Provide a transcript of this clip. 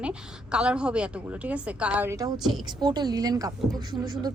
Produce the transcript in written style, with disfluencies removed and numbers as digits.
Colour হবে এতগুলো, ঠিক আছে। আর এটা হচ্ছে এক্সপোর্টের লিলেন কাপড়, খুব সুন্দর সুন্দর।